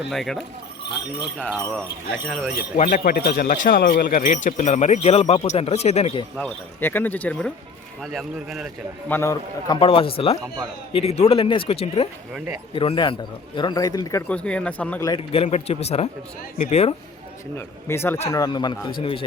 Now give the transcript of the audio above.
ఉన్నాయి ఇక్కడ. 1,40,000 చెప్పాను. 1,40,000, 1,40,000గా రేట్ చెప్తున్నారు. మరి గెలలు బాగుపోతాయంటారా సేద్యానికి? బాగుతాయి. ఎక్కడి నుంచి వచ్చారు మీరు? మాది అమ్మనూరుకనే వచ్చాను. మన కంపాడు వాసస్సులా? కంపాడు. వీటికి దూడలు ఎన్ని వేసుకొచ్చింటారు? రెండే. ఈ రెండే అంటారు. ఎవరైనా రైతులు ఇంటికాడ కోసుకుని ఏమన్నా సన్నగా లైట్ గెలం కట్టి చూపిస్తారా? మీ పేరు? చిన్నోడు. మీసాల చిన్నోడు అని మనకు తెలిసిన విషయం.